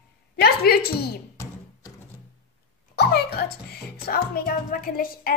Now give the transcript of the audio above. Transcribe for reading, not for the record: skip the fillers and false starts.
Lost Beauty. Oh mein Gott, das war auch mega wackelig.